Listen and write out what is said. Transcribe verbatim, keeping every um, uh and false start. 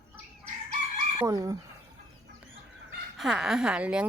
คน หาอาหารเลี้ยง